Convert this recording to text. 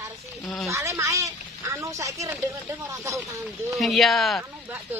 Soale mae anu saiki rendeng-rendeng ora tau tandur. Iya. Anu, Mbak.